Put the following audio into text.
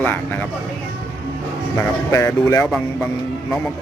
ลาดนะครับ แต่ดูแล้วบางน้องบาง